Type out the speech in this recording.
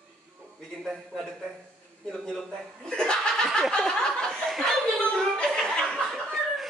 Bikin teh, ngaduk teh, nyilup-nyilup teh.